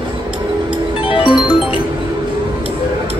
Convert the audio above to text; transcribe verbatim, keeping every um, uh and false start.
(no speech)